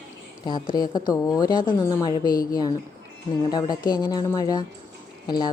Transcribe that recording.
രാത്രിയൊക്കെ തോരാതെ നിന്ന് മഴ പെയ്യുകയാണ്. നിങ്ങളുടെ അവിടെയൊക്കെ എങ്ങനെയാണ് മഴ? എല്ലാവരും.